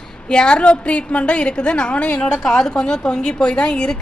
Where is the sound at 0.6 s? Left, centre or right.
Left.